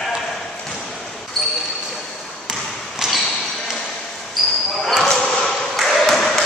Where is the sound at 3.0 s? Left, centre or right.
Centre.